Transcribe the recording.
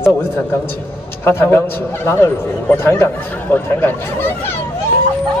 知道我是弹钢琴，他弹钢琴，拉二胡，我弹钢琴，我弹钢琴。